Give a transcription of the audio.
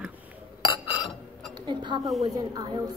And Papa was in aisle.